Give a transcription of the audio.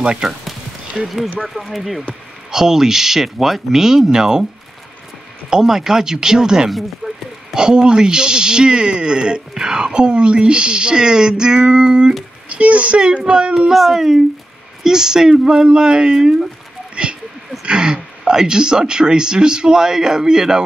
Lecter. Dude, he was right behind you. Holy shit, what? Me? No. Oh my god, you killed him. Holy shit. Holy shit, dude. He saved my life. He saved my life. I just saw tracers flying at me and I